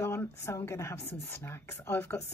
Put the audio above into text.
Gone, so I'm going to have some snacks. I've got